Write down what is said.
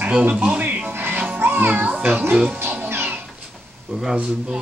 Bogey. Motherfucker. Where.